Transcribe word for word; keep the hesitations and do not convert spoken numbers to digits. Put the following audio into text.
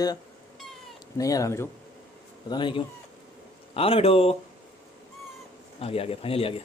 नहीं आ रहा मिठू, पता नहीं क्यों। आओ ना मिठू, आ गया आ गया, फाइनली आ गया।